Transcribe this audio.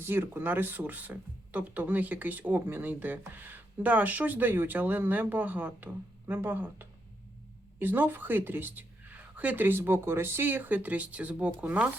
Зірку, на ресурси. Тобто в них якийсь обмін йде. Да, щось дають, але не багато. Небагато. І знов хитрість. Хитрість з боку Росії, хитрість з боку нас.